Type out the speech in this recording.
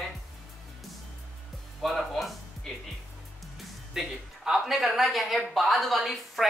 1/18। देखिए आपने करना क्या है, बाद वाली।